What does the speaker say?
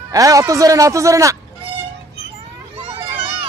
এই অত জোরে না, অত জোরে না।